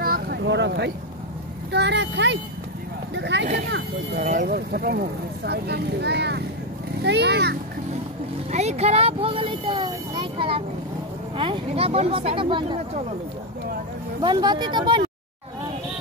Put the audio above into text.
Truck है, truck है, दिखाई छै ना। ड्राइवर खत्म हो गया। खत्म गया। तो ये खराब हो गेलै तो नहीं खराब है। बनबती तो बन, बनबती तो बन।